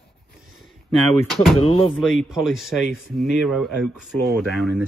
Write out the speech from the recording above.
Now we've put the lovely Polysafe Nero Oak floor down in the